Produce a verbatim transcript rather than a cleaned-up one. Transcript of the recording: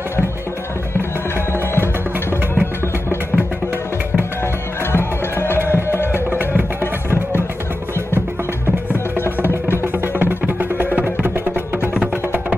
(no speech)